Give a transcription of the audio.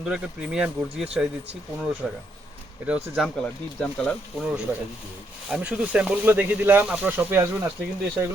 সুন্দর একটা premium gorgeous sari দিচ্ছি 1500 টাকা। এটা হচ্ছে জাম কালার, ডিপ জাম কালার, 1500 টাকা। আমি শুধু স্যাম্পলগুলো দেখিয়ে দিলাম, আপনারা শপে আসবেন, আসলে কিন্তু এই শাড়িগুলো।